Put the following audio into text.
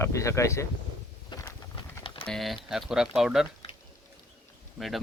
આપી શકાય છે. અને આ ખોરાક પાવડર મેડમ.